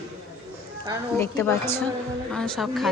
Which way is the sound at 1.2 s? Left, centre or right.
Centre.